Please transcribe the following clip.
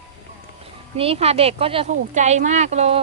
นี่ค่ะเด็กก็จะถูกใจมากเล